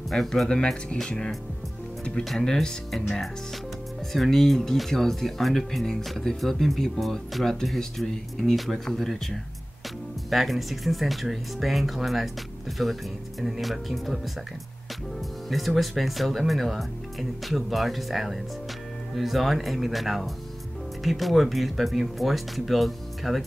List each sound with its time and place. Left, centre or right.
0.1 s speech: centre
0.5 s speech: centre
10.3 s speech: centre
15.5 s speech: centre